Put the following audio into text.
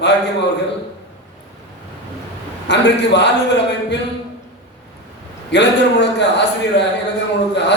பாக்கியம் அவர்கள் அன்றைக்கு வாலிபர் அமைப்பில் இளைஞர் முழக்க ஆசிரியராக, இளைஞர் முழக்க.